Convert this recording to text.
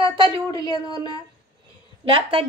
തല്ലുകൂടില്ല എന്ന് പറഞ്ഞാൽ. തല്ലു.